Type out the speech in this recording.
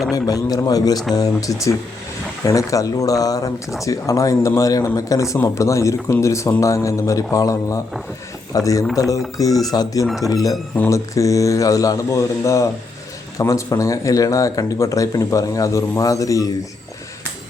பயங்கரமாக வைப்ரேஷன் ஆரம்பிச்சிச்சு. எனக்கு அள்ளு விட ஆரம்பிச்சிருச்சு. ஆனால் இந்த மாதிரியான மெக்கானிசம் அப்படி தான் இருக்குன்னு சொல்லி சொன்னாங்க. இந்த மாதிரி பாலம்லாம் அது எந்த அளவுக்கு சாத்தியம்னு தெரியல. உங்களுக்கு அதில் அனுபவம் இருந்தால் கமெண்ட்ஸ் பண்ணுங்கள். இல்லைன்னா கண்டிப்பாக ட்ரை பண்ணி பாருங்கள். அது ஒரு மாதிரி.